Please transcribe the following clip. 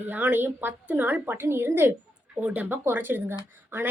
யானையும் 10 நாள் பட்டினி இருந்து உடம்ப குறைச்சிருதுங்க. ஆனால்.